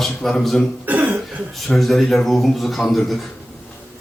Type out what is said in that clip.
Aşıklarımızın sözleriyle ruhumuzu kandırdık.